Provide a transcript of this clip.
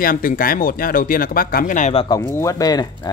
Xem từng cái một nhá. Đầu tiên là các bác cắm cái này vào cổng USB này.